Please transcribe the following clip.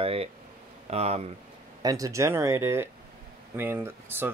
Right? And to generate it, I mean, so